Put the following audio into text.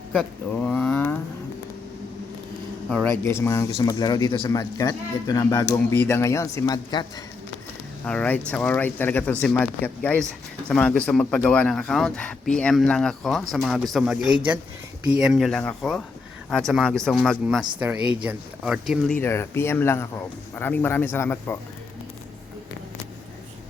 Cat. Oh. Alright guys, sa mga gusto maglaro dito sa Mad Cat, ito na ang bagong bida ngayon, si Mad Cat. Alright, so alright talaga to si Mad Cat, guys. Sa mga gusto magpagawa ng account, PM lang ako. Sa mga gusto mag-agent, PM nyo lang ako. At sa mga gusto mag-master agent or team leader, PM lang ako. Maraming maraming salamat po.